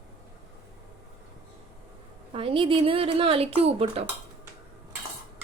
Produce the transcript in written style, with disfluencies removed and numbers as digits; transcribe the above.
ഇനി ഇതിൽ നിന്ന് ഒരു 4 ക്യൂബ് കേട്ടോ.